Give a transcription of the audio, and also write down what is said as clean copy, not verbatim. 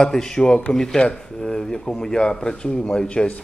Що комітет, в якому я працюю, маю честь.